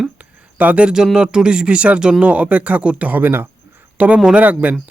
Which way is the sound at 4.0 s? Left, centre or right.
Right.